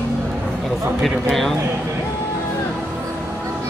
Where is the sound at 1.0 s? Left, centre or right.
Centre.